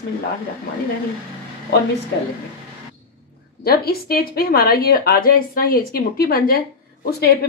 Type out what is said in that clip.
बिस्मिल्लाहिर्रहमानिर्रहीम, और मिक्स कर लेंगे। जब इस स्टेज पे हमारा ये आ जाए, इस तरह ये इसकी मुट्ठी बन जाए, उस स्टेज पे।